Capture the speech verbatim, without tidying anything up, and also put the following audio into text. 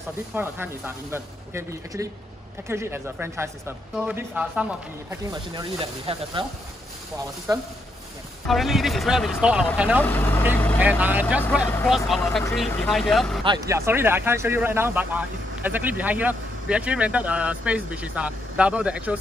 So this point of time is uh, England. Okay, we actually package it as a franchise system. So these are some of the packing machinery that we have as well for our system. Yeah. Currently, this is where we store our panel. Okay, and uh, just right across our factory behind here. Uh, yeah, sorry that I can't show you right now, but uh, it's exactly behind here. We actually rented a space which is uh, double the actual.